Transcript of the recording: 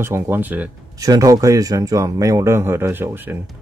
爽光泽，拳头可以旋转，没有任何的手型。